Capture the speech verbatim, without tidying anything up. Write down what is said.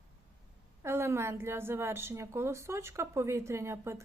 Елемент для завершення колосочка, повітряна.